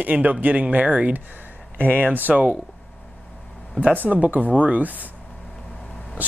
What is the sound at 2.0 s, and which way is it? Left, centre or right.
Speech, right.